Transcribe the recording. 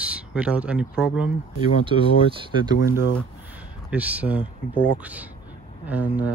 Without any problem. You want to avoid that the window is blocked and